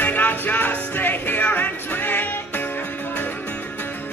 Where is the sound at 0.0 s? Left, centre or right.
Left.